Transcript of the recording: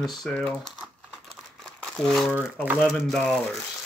Sale for $11.